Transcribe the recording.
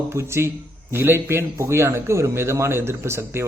பூச்சி, இலைப்பேன், புகையானுக்கு ஒரு மிதமான எதிர்ப்பு சக்தியை.